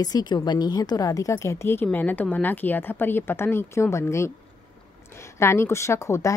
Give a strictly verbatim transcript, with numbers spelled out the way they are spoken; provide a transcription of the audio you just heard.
क्यों बनी है? तो राधिका कहती है कि मैंने तो मना किया था, पर ये पता नहीं क्यों बन गई। रानी को शक होता है।